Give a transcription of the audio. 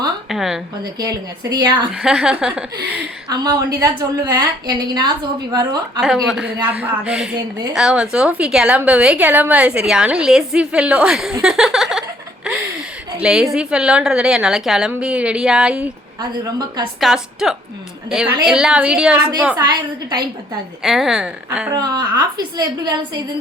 கொஞ்சம் கேளுங்க, சரியா? அம்மா ஒண்டி தான் சொல்லுவேன். என்னைக்கு நான் சோஃபி வரும், அப்ப கேட்டுக்கிறேங்க. அம்மா அதோட சேர்ந்து. ஆமா, சோஃபி கிளம்பவே கிளம்பாது. சரியான lazy fellow. Lazy ஃபெல்லோன்றத விட என்னால் கிளம்பி ரெடியாகி அது ரொம்ப கஷ்டம். கஷ்டம். அந்த தலையை எல்லா பிடிச்சி அப்படியே வீடியோஸுக்கும் சாயறதுக்கு டைம் பத்தாது. அப்புறம் ஆபீஸ்ல எப்படி வேலை செய்யுதுன்னு.